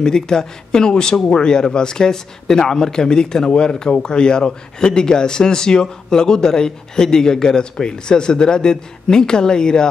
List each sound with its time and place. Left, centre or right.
0.0 s speech: centre